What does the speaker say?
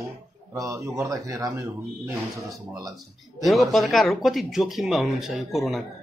र यो गर्दाखेरि राम्रै नै हुन्छ जस्तो मलाई लाग्छ। यहाँको पत्रकारहरू कति जोखिममा हुनुहुन्छ यो कोरोनाको?